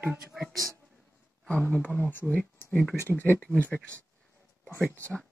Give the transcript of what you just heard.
Tips इफेक्ट्सहरू म बनाउँछु है। इन्ट्रेस्टिङ छ है, team effects perfect छ।